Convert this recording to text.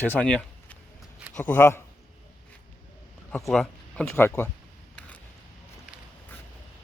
재산이야. 갖고 가. 갖고 가. 삼촌 갈 거야.